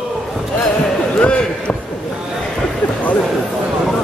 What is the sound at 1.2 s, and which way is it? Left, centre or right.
Basketball bounce, left.